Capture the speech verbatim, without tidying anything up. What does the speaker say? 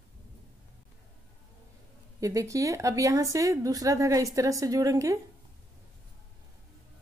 ये देखिए, अब यहाँ से दूसरा धागा इस तरह से जोड़ेंगे।